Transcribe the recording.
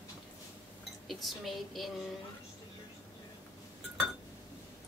It's made in.